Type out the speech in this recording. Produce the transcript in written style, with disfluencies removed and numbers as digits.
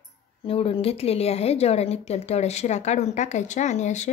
निवडून घेतलेली आहे. जेवढ्या निघतील तेवढ्या शिरा काढून टाकायच्या आणि असे.